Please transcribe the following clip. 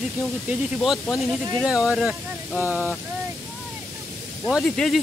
क्योंकि तेजी से बहुत पानी नीचे गिर रहा है और बहुत ही तेजी।